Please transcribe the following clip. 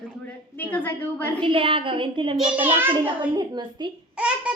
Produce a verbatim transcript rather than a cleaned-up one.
थोडं एका जागी उभा. तिला आगाव आहे, तिला मी आता लाकडीला पण नेत नसती.